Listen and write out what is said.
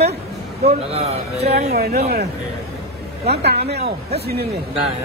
โดน แล้วก็ แรงหน่อยนึงนะ ล้างตาไม่เอาเพชรสีนิลเนี่ย ได้